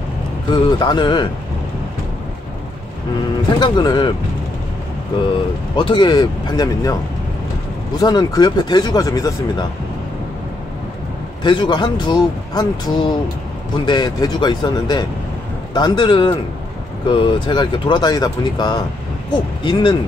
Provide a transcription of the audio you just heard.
그 난을 생강근을 어떻게 봤냐면요, 우선은 그 옆에 대주가 좀 있었습니다. 대주가 한두 군데 대주가 있었는데, 난들은 제가 이렇게 돌아다니다 보니까 꼭 있는